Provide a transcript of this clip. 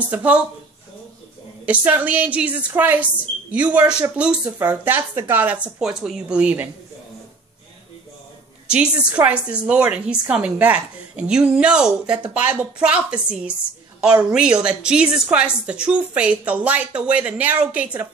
Mr. Pope. It certainly ain't Jesus Christ. You worship Lucifer. That's the God that supports what you believe in. Jesus Christ is Lord and he's coming back. And you know that the Bible prophecies are real, that Jesus Christ is the true faith, the light, the way, the narrow gate to the